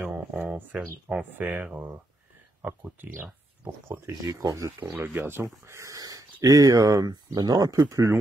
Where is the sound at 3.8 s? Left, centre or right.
Right.